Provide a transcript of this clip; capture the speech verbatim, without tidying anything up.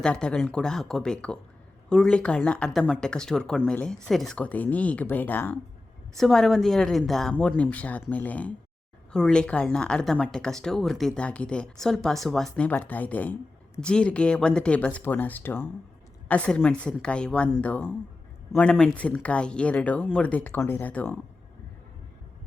ಪದಾರ್ಥಗಳನ್ನ ಕೂಡ ಹಾಕ್ಕೋಬೇಕು. ಹುರುಳಿಕಾಳನ್ನ ಅರ್ಧ ಮಟ್ಟಕ್ಕಷ್ಟು ಹುರ್ಕೊಂಡ್ಮೇಲೆ ಸೇರಿಸ್ಕೋತೀನಿ, ಈಗ ಬೇಡ. ಸುಮಾರು ಒಂದು ಎರಡರಿಂದ ಮೂರು ನಿಮಿಷ ಆದಮೇಲೆ ಹುರುಳಿಕಾಳನ್ನ ಅರ್ಧ ಮಟ್ಟಕ್ಕಷ್ಟು ಹುರಿದಿದ್ದಾಗಿದೆ. ಸ್ವಲ್ಪ ಸುವಾಸನೆ ಬರ್ತಾ ಇದೆ. ಜೀರಿಗೆ ಒಂದು ಟೇಬಲ್ ಸ್ಪೂನಷ್ಟು, ಹಸಿರು ಮೆಣಸಿನ್ಕಾಯಿ ಒಂದು, ಒಣಮೆಣಸಿನ್ಕಾಯಿ ಎರಡು ಮುರಿದಿಟ್ಕೊಂಡಿರೋದು.